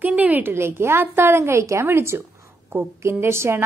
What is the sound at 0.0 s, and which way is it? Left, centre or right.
A woman's voice, right.